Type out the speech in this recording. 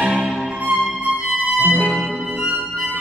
(no speech)